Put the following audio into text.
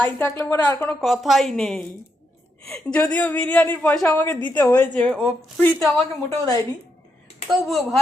ভাই থাকলে পরে আর কোনো কথাই নেই। যদিও বিরিয়ানির পয়সা আমাকে দিতে হয়েছে, ও ফ্রিতে আমাকে মোটেও দেয়নি, তবুও ভাই।